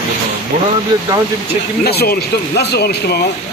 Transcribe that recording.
Burhan'a bile daha önce bir çekimimiz Nasıl konuştum? Nasıl konuştum ama?